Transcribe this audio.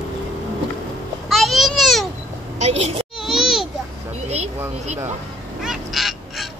I eat it. I eat. Eat. You eat? You eat Kurang sedap.